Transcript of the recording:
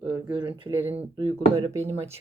görüntülerin duyguları benim açımdan.